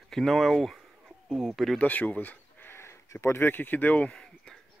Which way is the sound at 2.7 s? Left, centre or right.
Left.